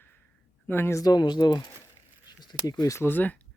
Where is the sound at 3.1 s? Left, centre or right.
Left.